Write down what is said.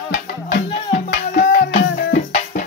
அல்ல.